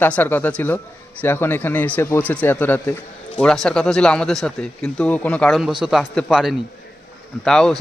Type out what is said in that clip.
আসার কথা ছিল, সে এখন এখানে এসে পৌঁছেছে এত রাতে। ওর আসার কথা ছিল আমাদের সাথে, কিন্তু কোনো কারণবশত আসতে পারেনি। তাও।